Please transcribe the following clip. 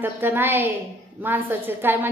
का नाही माणसाचे काय.